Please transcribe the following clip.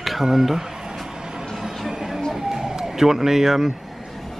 Calendar. Do you want any?